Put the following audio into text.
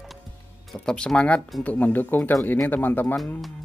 Tetap semangat untuk mendukung channel ini teman-teman.